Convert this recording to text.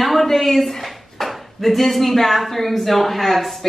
Nowadays, the Disney bathrooms don't have space.